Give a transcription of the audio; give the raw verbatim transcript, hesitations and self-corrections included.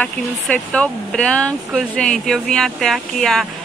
Aqui no setor branco, gente. Eu vim até aqui a